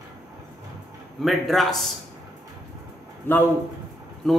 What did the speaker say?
Madras, now known